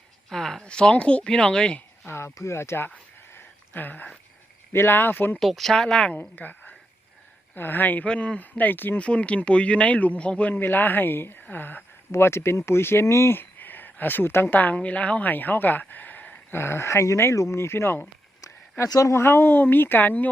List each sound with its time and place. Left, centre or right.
0.3 s speech: centre
2.0 s speech: left
3.3 s a sound: left
4.7 s speech: left
5.4 s speech: centre
6.1 s a woman's voice: left
9.0 s speech: centre
10.5 s speech: left
16.5 s speech: left